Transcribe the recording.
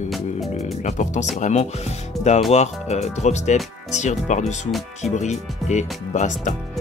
L'important c'est vraiment d'avoir drop step, tir de par-dessous qui brille et basta.